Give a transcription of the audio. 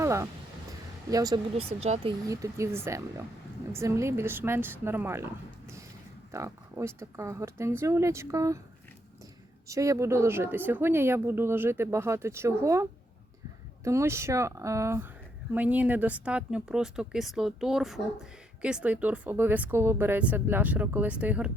Я вже буду саджати її тоді в землю. В землі більш-менш нормально. Так, ось така гортензюлечка. Що я буду ложити? Сьогодні я буду ложити багато чого, тому що мені недостатньо просто кислого торфу. Кислий торф обов'язково береться для широколистої гортензії.